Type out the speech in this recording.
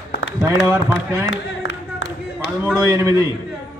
Side over first hand 13-8.